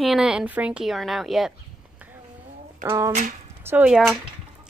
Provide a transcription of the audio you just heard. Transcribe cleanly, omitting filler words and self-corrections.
Hannah and Frankie aren't out yet. So yeah.